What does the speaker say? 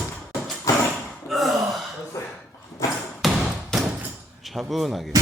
차분하게.